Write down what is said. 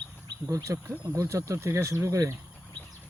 গোলচত্বর থেকে শুরু করে।